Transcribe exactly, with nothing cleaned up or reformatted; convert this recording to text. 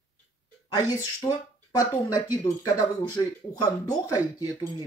А есть что? Потом накидывают, когда вы уже ухандохаете эту мебель.